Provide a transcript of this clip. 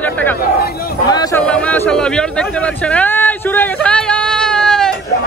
টাকা। মাশাআল্লাহ মাশাআল্লাহ, ভিউয়ার্স দেখতে পাচ্ছেন, এই শুরু হয়ে গেছে।